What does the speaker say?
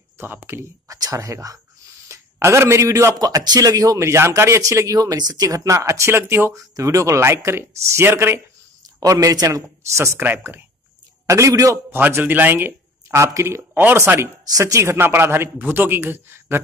तो आपके लिए अच्छा रहेगा। अगर मेरी वीडियो आपको अच्छी लगी हो, मेरी जानकारी अच्छी लगी हो, मेरी सच्ची घटना अच्छी लगती हो तो वीडियो को लाइक करें, शेयर करें और मेरे चैनल को सब्सक्राइब करें। अगली वीडियो बहुत जल्दी लाएंगे आपके लिए और सारी सच्ची घटना पर आधारित भूतों की घटना।